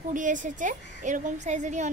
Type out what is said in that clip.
কুড়ি এসেছে, এরকম সাইজেরই।